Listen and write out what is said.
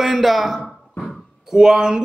Kwenda.